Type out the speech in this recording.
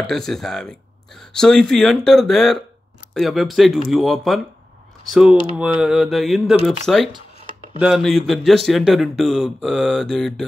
Is having. So if you enter there, a website, if you open, so in the website, then you can just enter into the